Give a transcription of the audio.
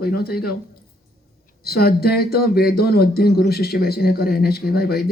કોઈનો થઈ ગયો. સ્વાધ્યાય તો વેદોનું અધ્યયન ગુરુ શિષ્ય બેસીને કરે એને જ કહેવાય. વૈદિક.